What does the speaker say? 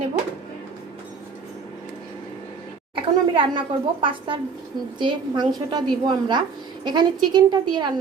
নেব। এখন আমি রান্না করব পাস্তার যে মাংসটা দিব আমরা, এখানে চিকেনটা দিয়ে রান্না।